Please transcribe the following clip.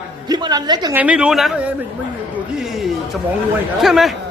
พี่มนันเล็กยังไงไม่รู้นะ ไม่มันอยู่ที่สมองมวยครับ ใช่ไหม